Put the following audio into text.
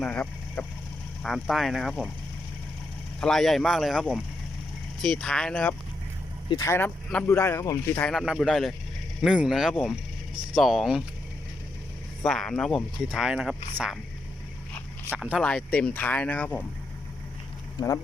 นะครับ กับ ปาล์มใต้นะครับผม ทลายใหญ่มากเลยครับผม ที่ท้ายนะครับ ที่ท้ายนับดูได้เลยครับผมที่ท้ายนับดูได้เลยหนึ่งนะครับผมสอง สามนะครับผมที่ท้ายนะครับสามทลายเต็มท้ายนะครับผม นับ